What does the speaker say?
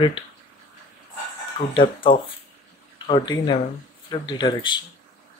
It to depth of 13 mm, flip the direction.